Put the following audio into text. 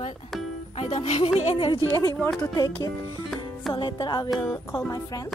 But I don't have any energy anymore to take it. So later I will call my friend.